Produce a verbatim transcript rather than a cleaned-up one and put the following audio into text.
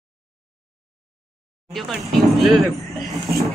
Video करती हूँ मैं।